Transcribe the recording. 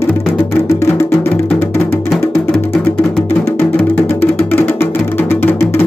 (no speech)